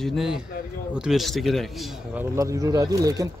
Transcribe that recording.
O'tib berishsa kerak. Ballonlar yuraveradi, lekin.